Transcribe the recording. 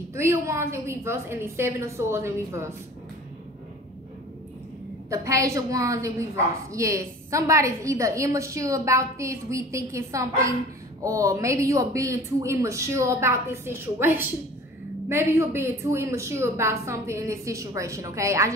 Three of Wands in reverse and the Seven of Swords in reverse. The Page of Wands in reverse. Yes, somebody's either immature about this, rethinking something, or maybe you are being too immature about this situation. Maybe you're being too immature about something in this situation, okay? I